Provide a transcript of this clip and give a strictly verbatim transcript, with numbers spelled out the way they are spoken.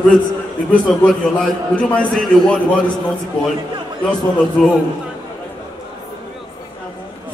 Celebrate the grace of God in your life. Would you mind saying a word about this naughty boy? Just one or two.